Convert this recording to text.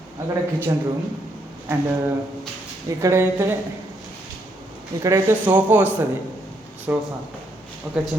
అక్కడ kitchen room. And ఇక్కడైతే sofa వస్తుంది. సోఫా ఒక చిన్న.